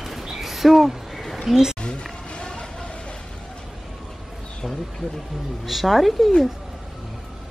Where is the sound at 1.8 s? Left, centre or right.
Left.